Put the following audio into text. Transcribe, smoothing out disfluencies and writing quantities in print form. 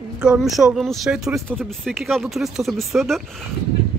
Görmüş olduğunuz şey turist otobüsü. İki katlı turist otobüsüdür.